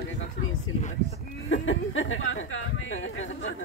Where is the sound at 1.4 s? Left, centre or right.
Left.